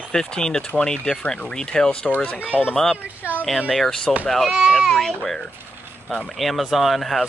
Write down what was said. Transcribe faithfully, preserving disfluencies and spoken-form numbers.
fifteen to twenty different retail stores and called them up, and they are sold out everywhere. Um, Amazon has